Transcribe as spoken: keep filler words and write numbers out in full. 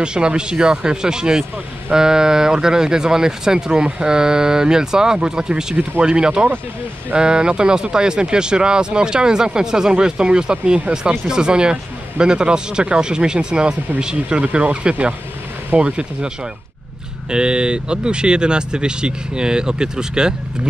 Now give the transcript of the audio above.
Już na wyścigach wcześniej e, organizowanych w centrum e, Mielca. Były to takie wyścigi typu eliminator. E, natomiast tutaj jestem pierwszy raz. No, chciałem zamknąć sezon, bo jest to mój ostatni start w tym sezonie. Będę teraz czekał sześć miesięcy na następne wyścigi, które dopiero od kwietnia, połowy kwietnia się zaczynają. Odbył się jedenasty wyścig o Pietruszkę w dniu.